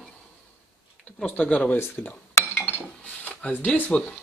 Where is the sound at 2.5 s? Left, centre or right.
Left.